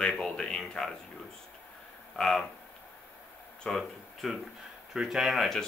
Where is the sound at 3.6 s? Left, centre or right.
Centre.